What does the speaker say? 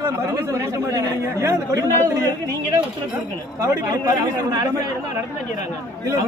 Permission கொடுக்க மாட்டேங்கிறீங்க. ஏன் அந்த கபடி நடத்துறீங்க? நீங்க தான் உத்தரவு கொடுக்கணும். கபடி பர்மிஷன் கொடுக்காம இருந்தா நடத்த தான் செய்றாங்க. இல்ல.